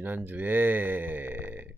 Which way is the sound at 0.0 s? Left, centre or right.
Right.